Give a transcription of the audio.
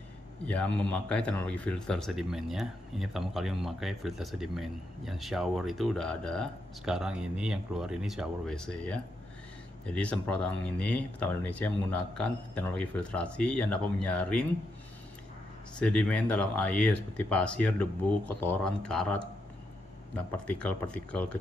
Yang memakai teknologi filter sedimen ya. Ini pertama kali memakai filter sedimen. Yang shower itu udah ada. Sekarang ini yang keluar ini shower WC ya. Jadi semprotan ini pertama Indonesia menggunakan teknologi filtrasi yang dapat menyaring sedimen dalam air seperti pasir, debu, kotoran, karat, dan partikel-partikel.